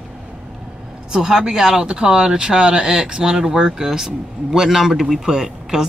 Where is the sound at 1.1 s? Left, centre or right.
Centre.